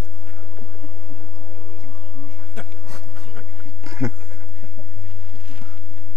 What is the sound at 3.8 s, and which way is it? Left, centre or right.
Goat, right.